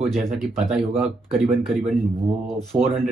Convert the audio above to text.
जैसा कि पता ही होगा, करीबन करीबन वो 400।